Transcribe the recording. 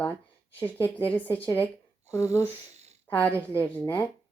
Şirketleri seçerek kuruluş tarihlerine.